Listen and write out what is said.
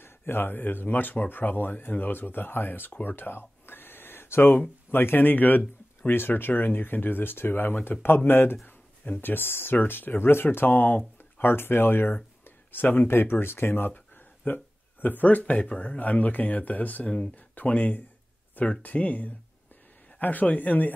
is much more prevalent in those with the highest quartile. So like any good researcher, and you can do this too, I went to PubMed and just searched erythritol, heart failure. 7 papers came up. The first paper, I'm looking at this in 2013, actually in the